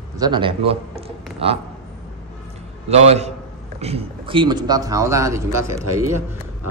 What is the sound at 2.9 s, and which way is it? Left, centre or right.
A man's voice, right.